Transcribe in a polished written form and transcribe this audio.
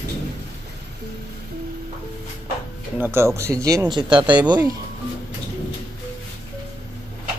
Naka-oxygen si Tatay Boy.